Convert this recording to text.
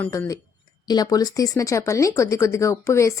ఉంటుంది. ఇలా పులుసు తీసిన చేపల్ని కొద్ది కొద్దిగా ఉప్పు వేసి.